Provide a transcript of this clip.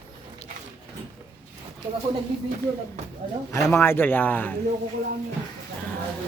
Pag ako nagbibideo, ano, Ano mga idol, yan. niloloko ko lang.